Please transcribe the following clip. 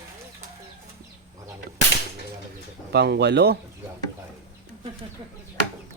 Pangwalo.